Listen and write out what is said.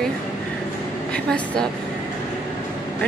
I messed up. I